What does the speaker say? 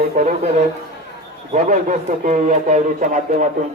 खरोखरच जबरदस्त खेळ या खेळाडूच्या माध्यमातून.